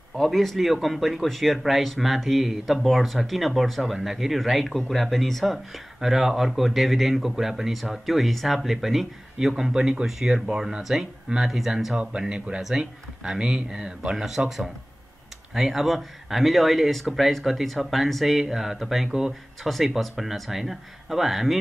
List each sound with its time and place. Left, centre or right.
0.1 s a man's voice: centre
11.9 s speech: centre
14.1 s a man's voice: centre
15.5 s a man's voice: centre